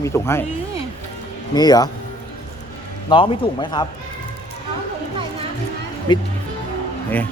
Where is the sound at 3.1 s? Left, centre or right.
Centre.